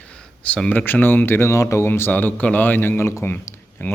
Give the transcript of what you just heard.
സംരക്ഷണവും തിരുനോട്ടവും സാധുക്കളായ ഞങ്ങൾക്കും.